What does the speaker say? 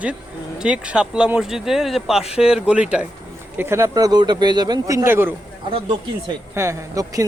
ঠিক শাপলা মসজিদের যে পাশের গলিটায়, এখানে আপনারা গরুটা পেয়ে যাবেন। তিনটা গরু, অর্থাৎ দক্ষিণ সাইড। হ্যাঁ হ্যাঁ, দক্ষিণ।